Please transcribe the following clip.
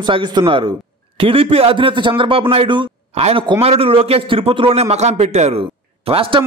సాగిస్తున్నారు. టీడీపీ అధినేత చంద్రబాబు నాయుడు, ఆయన కుమారుడు లోకేష్ తిరుపతిలోనే మకాం పెట్టారు. రాష్ట్రం